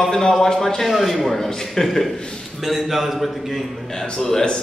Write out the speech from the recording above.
And not watch my channel anymore. No, I'm just kidding. $1 million worth of game, man. Absolutely. That's